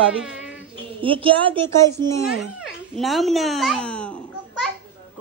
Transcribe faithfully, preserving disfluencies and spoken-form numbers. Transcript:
भाभी, ये क्या देखा इसने? नाम ना।